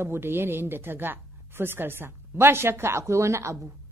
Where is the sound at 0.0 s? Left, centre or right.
Right.